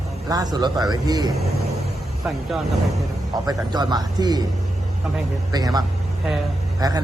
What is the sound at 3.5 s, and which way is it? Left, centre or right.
A man's voice, centre.